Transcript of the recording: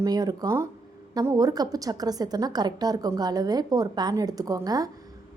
இருக்கும். நம்ம ஒரு கப்பு சர்க்கரை சேர்த்தோன்னா கரெக்டாக இருக்குங்க அளவு. இப்போ ஒரு பேன் எடுத்துக்கோங்க.